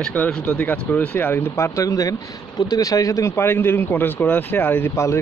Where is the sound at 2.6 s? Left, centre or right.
Left.